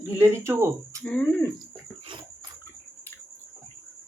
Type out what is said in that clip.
গিলে দিচ্ছ গো। হুম।